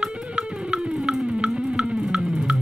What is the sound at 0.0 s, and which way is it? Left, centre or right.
Music, centre.